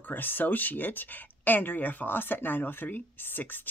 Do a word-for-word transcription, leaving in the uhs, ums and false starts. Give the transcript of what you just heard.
Associate Andrea Foss at nine oh three, six.